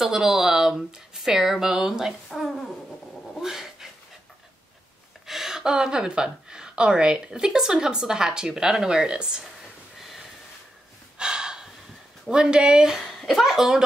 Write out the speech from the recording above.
A little pheromone, like, oh. Oh, I'm having fun. All right, I think this one comes with a hat too, but I don't know where it is. One day, if I owned